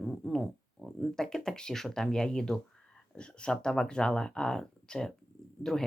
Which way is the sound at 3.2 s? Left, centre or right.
Left.